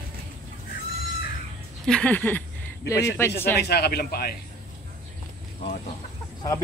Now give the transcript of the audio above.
Di siya sanay sa kabilang paa eh. Oh, ito. Sa